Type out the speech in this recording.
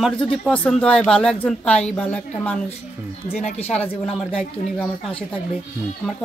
আমার যদি পছন্দ হয়, ভালো একজন পাই, ভালো একটা মানুষ যে নাকি সারা জীবন আমার দায়িত্ব নিবে, আমার পাশে থাকবে, আমার।